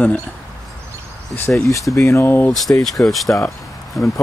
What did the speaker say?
Isn't it? They say it used to be an old stagecoach stop. I've been